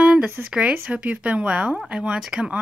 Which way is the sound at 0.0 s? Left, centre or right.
Centre.